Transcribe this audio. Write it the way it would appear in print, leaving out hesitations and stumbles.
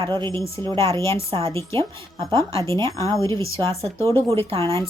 Taro റീഡിങ്സിലൂടെ അറിയാൻ സാധിക്കും. അപ്പം അതിനെ ആ ഒരു വിശ്വാസത്തോടു കൂടി കാണാൻ.